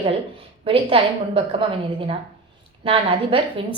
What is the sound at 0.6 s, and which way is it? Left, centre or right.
A woman's voice, right.